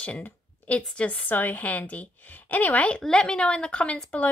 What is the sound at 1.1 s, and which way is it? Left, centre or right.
Speech, left.